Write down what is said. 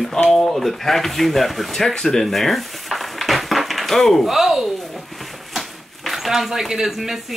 All of the packaging that protects it in there. Oh! Oh! Sounds like it is missing.